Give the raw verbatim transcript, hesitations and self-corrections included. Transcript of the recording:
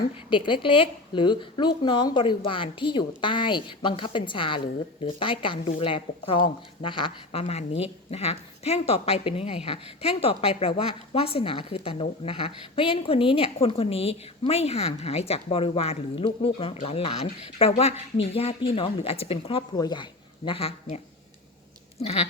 เด็กเล็ก ๆ หรือลูกน้องบริวารที่อยู่ใต้บังคับบัญชาหรือหรือใต้การดูแลปกครองนะคะ ประมาณนี้นะคะ แท่งต่อไปเป็นยังไงคะแท่งต่อไปแปลว่าวาสนาคือตนุนะคะ เพราะฉะนั้นคนนี้เนี่ยคนคนนี้ไม่ห่างหายจากบริวารหรือลูกๆหลานๆแปลว่ามีญาติพี่น้องหรืออาจจะเป็นครอบครัวใหญ่นะคะเนี่ย นะคะ